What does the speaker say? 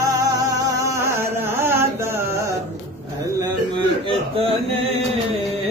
دا अलम इतने।